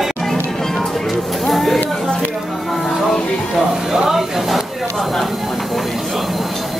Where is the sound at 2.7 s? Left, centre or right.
Centre.